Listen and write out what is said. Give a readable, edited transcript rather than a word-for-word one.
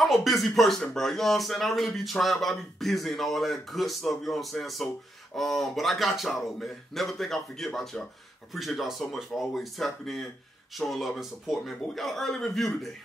I'm a busy person, bro. You know what I'm saying? I really be trying, but I be busy and all that good stuff, you know what I'm saying? So, but I got y'all though, man. Never think I forget about y'all. I appreciate y'all so much for always tapping in, showing love and support, man. But we got an early review today.